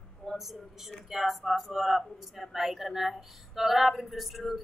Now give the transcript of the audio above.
कौन से लोकेशन के आसपास हो और आपको किसमें अप्लाई करना है। तो अगर आप इंटरेस्टेड हो तो।